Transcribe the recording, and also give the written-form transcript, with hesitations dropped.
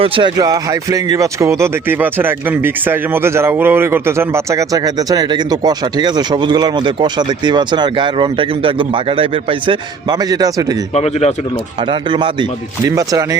হচ্ছে একটা high flying গিরিবাজ কবুতর, দেখতেই পাচ্ছেন একদম বিগ সাইজের মধ্যে। যারা উড়াউড়ি করতে চান, বাচ্চা কাচ্চা খাইতে চান, এটা কিন্তু কষা, ঠিক আছে, সবুজ গলার মধ্যে কষা দেখতেই পাচ্ছেন। আর গায়ের রংটা কিন্তু একদম বাঁকা টাইপের পাইছে। বামে যেটা আছে এটা কি? বামে যেটা আছে এটা নর। আর ডানাটা হলো মাদি। মাদি। ডিম বাচ্চা রানিং।